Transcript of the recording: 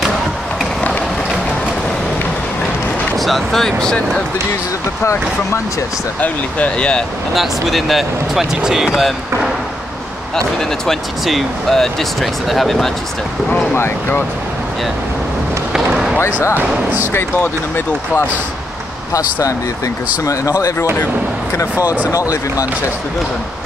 So 30% of the users of the park are from Manchester? Only 30, yeah. And that's within the 22 districts that they have in Manchester. Oh my God. Yeah. Why is that? Skateboarding a middle class pastime, do you think, or something? And everyone who can afford to not live in Manchester doesn't?